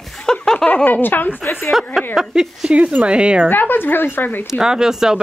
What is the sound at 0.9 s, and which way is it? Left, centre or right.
Speech, left.